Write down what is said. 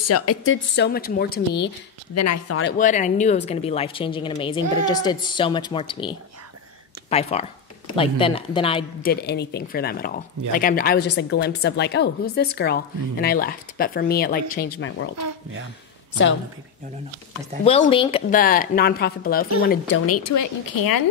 It did so much more to me than I thought it would. And I knew it was going to be life-changing and amazing, but it just did so much more to me by far. Like than I did anything for them at all. Yeah. Like I was just a glimpse of like, oh, who's this girl? And I left. But for me, it like changed my world. Yeah. So No, baby. No, no, no. We'll link the nonprofit below. If you want to donate to it, you can.